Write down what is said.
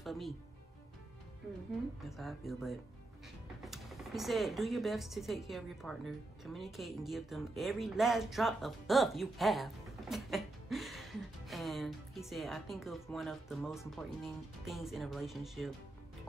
For me. Mm-hmm. That's how I feel. But he said, do your best to take care of your partner, communicate and give them every last drop of love you have. And he said, I think of one of the most important things in a relationship.